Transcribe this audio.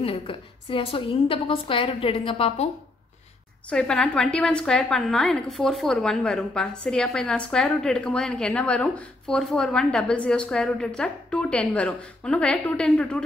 இருக்குது, சரியா? ஸோ இந்த பக்கம் ஸ்கொயர் ரூட் எடுங்க பார்ப்போம். ஸோ இப்போ நான் 21 ஸ்கொயர் பண்ணால் எனக்கு 441 வரும்ப்பா, சரியா? இப்போ நான் ஸ்கொயர் ரூட் எடுக்கும்போது எனக்கு என்ன வரும்? 44100 ஸ்கொயர் ரூட் எடுத்தால் 210 வரும். ஒன்றும் கிடையாது, 210 to 2.